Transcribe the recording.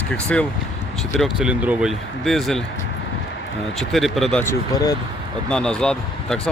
Сил, чотирьохциліндровий дизель, 4 передачі вперед, одна назад. Так само.